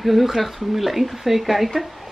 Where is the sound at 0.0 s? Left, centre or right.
Centre.